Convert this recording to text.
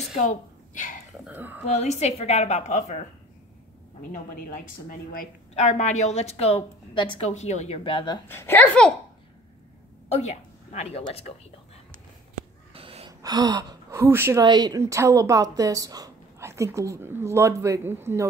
Let's go. Well, at least they forgot about Puffer. I mean, nobody likes him anyway. All right, Mario, let's go. Let's go heal your brother. Careful! Oh, yeah. Mario, let's go heal them. Who should I tell about this? I think Ludwig knows.